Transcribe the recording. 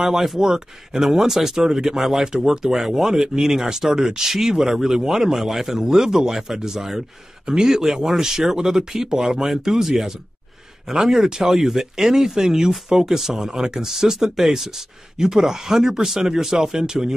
Life work. And then once I started to get my life to work the way I wanted it, meaning I started to achieve what I really wanted in my life and live the life I desired, immediately I wanted to share it with other people out of my enthusiasm. And I'm here to tell you that anything you focus on a consistent basis, you put 100% of yourself into and you